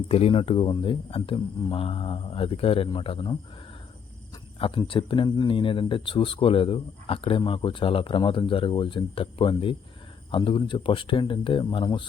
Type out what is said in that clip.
తెలియనట్టుగా ఉంది. అంటే మా అధికారి అనమాట అతను చెప్పిన వెంటనే నేనేంటంటే చూసుకోలేదు. అక్కడే మాకు చాలా ప్రమాదం జరగవలసింది తప్పిపోయింది. అందుగురించి ఫస్ట్ ఏంటంటే మనము.